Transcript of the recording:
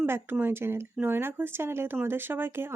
Back to my channel Nayana Ghosh চ্যানেলে তোমাদের সবাইকে।